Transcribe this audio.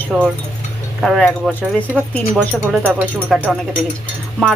বছর, কারোর 1 বছর, বেশিরভাগ 3 বছর হলে তারপরে চুল কাটে অনেকে দেখেছি। মা।